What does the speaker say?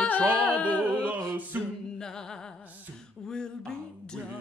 Trouble soon I will be done.